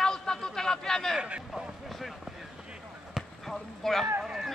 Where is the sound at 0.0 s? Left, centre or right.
Centre.